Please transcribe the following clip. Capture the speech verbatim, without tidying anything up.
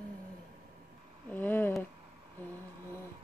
Mm.